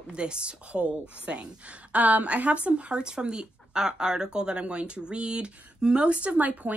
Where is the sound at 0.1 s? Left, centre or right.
Right.